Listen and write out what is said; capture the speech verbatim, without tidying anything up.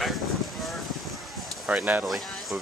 All right, Natalie.